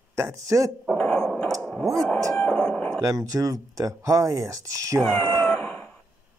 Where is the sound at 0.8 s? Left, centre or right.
Centre.